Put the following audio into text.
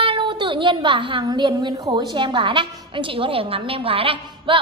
Lu tự nhiên và hàng liền nguyên khối cho em gái này. Anh chị có thể ngắm em gái này. Vâng.